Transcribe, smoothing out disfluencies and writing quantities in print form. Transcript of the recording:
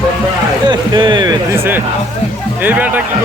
দিছে এই ব্যাটা কি।